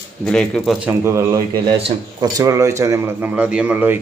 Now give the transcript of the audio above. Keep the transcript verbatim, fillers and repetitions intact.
ഇതിലേക്ക് കുറച്ച് നമുക്ക് വെള്ളം ഒഴിക്കുക. ലേശം കുറച്ച് വെള്ളം ഒഴിച്ചാൽ നമ്മൾ നമ്മളധികം വെള്ളം ഒഴിക്കുക.